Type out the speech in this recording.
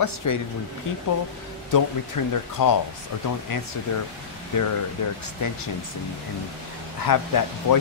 Frustrated when people don't return their calls or don't answer their extensions and have that voice.